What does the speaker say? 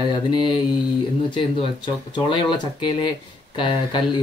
അതിന് ഈ എന്ന് വെച്ചാൽ എന്തുവാ, ചുളയുള്ള ചക്കയിലെ കല്ല്.